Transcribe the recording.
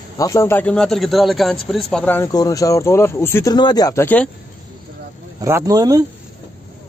Atlant akkumulyator, gidravlik antifriz, panorama ko'rinishlari, o'rtoqlar. Усилитель nima deyapti, aka? Родной mi?